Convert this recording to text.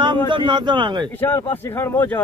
नाम तो ना करांगे। किसान पासी खान मौज।